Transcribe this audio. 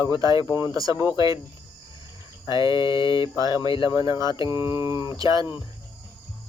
Bago tayo pumunta sa bukid, ay para may laman ng ating tiyan.